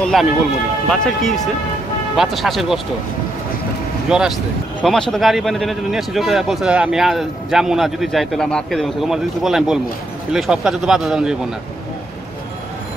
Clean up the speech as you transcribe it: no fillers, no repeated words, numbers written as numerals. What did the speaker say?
বললে আমি বলবো না। বাচ্চার কি হয়েছে? বাচ্চা শ্বাসের কষ্ট, জ্বর আসছে। সমস্যা তো গাড়ি বানিয়ে জন্য নিয়ে এসে জোকে বলছে আমি যাবো না, যদি যাই তাহলে আমার আটকে দেবো। তোমার যদি বললে আমি বলবো, কিন্তু সব কাজে তো বাধা দেওয়া যাবো না।